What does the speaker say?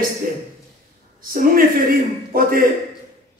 Este să nu ne ferim, poate.